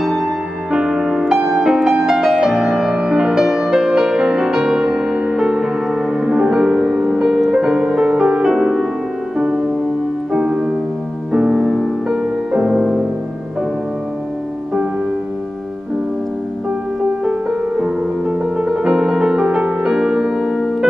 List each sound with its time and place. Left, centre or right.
0.0 s music: centre
17.2 s music: centre